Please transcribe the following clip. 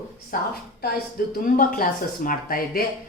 Soft ಟಾಯ್ಸ್ದು ತುಂಬ classes ಮಾಡ್ತಾಯಿದ್ದೆ.